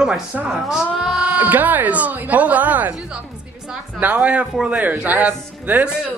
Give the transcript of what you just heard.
My socks. Oh, you better take your shoes off and leave your socks off. Guys, hold on. Now I have 4 layers. I have this,